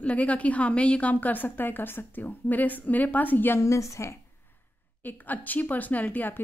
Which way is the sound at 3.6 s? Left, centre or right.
Left.